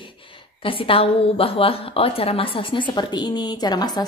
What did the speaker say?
Kasih tahu bahwa oh cara massage-nya seperti ini, cara massage.